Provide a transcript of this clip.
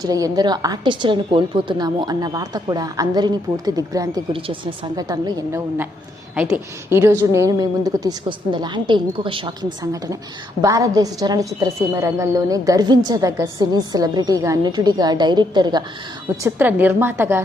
ఎందరో ఆర్టిస్టులను కోల్పోతున్నాము అన్న వార్త కూడా అందరినీ పూర్తి దిగ్భ్రాంతి గురి చేసిన సంఘటనలు ఎన్నో ఉన్నాయి. అయితే ఈరోజు నేను మీ ముందుకు తీసుకొస్తుంది అలాంటి ఇంకొక షాకింగ్ సంఘటన. భారతదేశ చలనచిత్ర సీమ రంగంలోనే గర్వించదగ్గ సినీ సెలబ్రిటీగా, నటుడిగా, డైరెక్టర్గా, చిత్ర నిర్మాతగా,